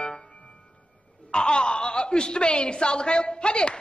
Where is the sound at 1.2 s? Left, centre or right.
Left.